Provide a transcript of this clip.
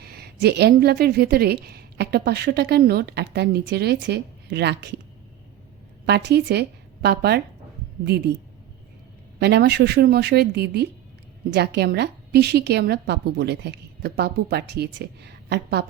যে এনভেলপের ভেতরে একটা 500 টাকার নোট আর তার নিচে রয়েছে রাখি। পাঠিয়েছে পাপার দিদি, মানে আমার শ্বশুর মশাইয়ের দিদি, যাকে আমরা পিসিকে আমরা পাপু বলে থাকি। তো পাপু পাঠিয়েছে। আর পাপু।